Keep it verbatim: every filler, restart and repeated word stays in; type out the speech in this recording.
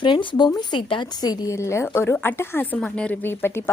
Friends, Bommi Siddharth சீரியலில் ஒரு அட்டகாசமான ரிவ்யூ பற்றி.